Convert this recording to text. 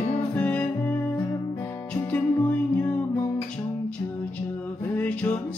Về em trong tiếng nuối nhớ mong trông chờ trở về chốn.